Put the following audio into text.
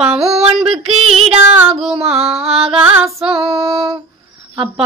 அப்பாவும் அன்புக்கு ஈடாகுமா ஆகாசம். அப்பா.